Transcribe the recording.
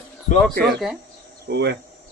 સો કે? શું કે? ઓવે.